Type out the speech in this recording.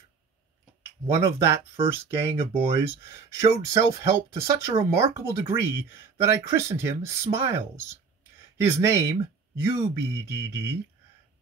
One of that first gang of boys showed self-help to such a remarkable degree that I christened him Smiles. His name, UBDD.